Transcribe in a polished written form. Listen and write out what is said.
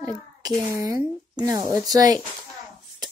Again. No, it's like.